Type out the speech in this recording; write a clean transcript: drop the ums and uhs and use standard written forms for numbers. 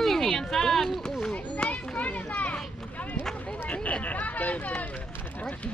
Your hand side. Ooh, ooh, ooh, ooh. Yeah, I bet it did. Break your